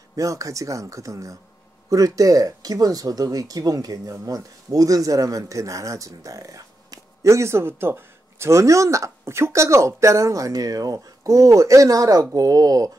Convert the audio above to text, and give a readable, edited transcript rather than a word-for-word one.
명확하지가 않거든요. 그럴 때 기본소득의 기본 개념은 모든 사람한테 나눠준다예요. 여기서부터 전혀 효과가 없다라는 거 아니에요. 그 애 낳으라고.